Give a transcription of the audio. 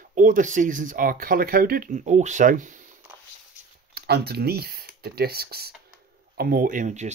All the seasons are colour-coded, and also underneath the discs are more images.